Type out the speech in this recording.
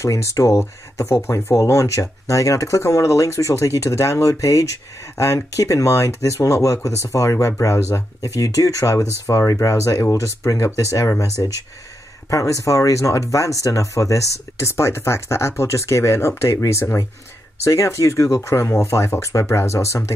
Install the 4.4 launcher. Now you're going to have to click on one of the links which will take you to the download page, and keep in mind this will not work with the Safari web browser. If you do try with the Safari browser, it will just bring up this error message. Apparently Safari is not advanced enough for this, despite the fact that Apple just gave it an update recently. So you're going to have to use Google Chrome or Firefox web browser or something.